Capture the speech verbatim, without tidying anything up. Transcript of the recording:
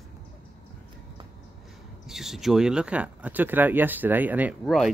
It's just a joy to look at. I took it out yesterday and it rides.